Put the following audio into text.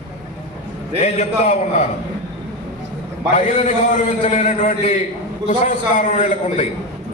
నేను చెప్తా ఉన్నాను, మహిళని గౌరవించలేనటువంటి కుసంస్కారం వీళ్ళకుంది.